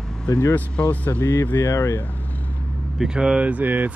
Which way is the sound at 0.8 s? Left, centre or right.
Left.